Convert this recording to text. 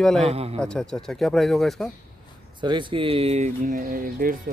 वाला है। हाँ। अच्छा, क्या प्राइस होगा इसका? सर इसकी 150।